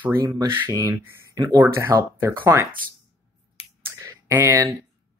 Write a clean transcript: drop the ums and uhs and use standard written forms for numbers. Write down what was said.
Dream Machine in order to help their clients. And